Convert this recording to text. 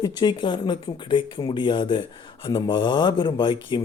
பிச்சைக்காரனுக்கும் கிடைக்க முடியாத அந்த மகாபெரும் பாக்கியம்.